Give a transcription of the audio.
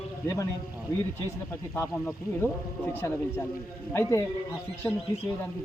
ఏమని? వీరు చేసిన ప్రతి పాపంలోకి వీరు శిక్ష అనుభవించాలి. అయితే ఆ శిక్షను తీసివేయడానికి.